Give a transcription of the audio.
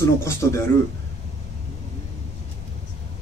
のコストである。